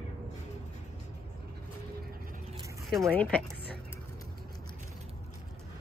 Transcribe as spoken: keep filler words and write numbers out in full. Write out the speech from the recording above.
Good morning, Pics.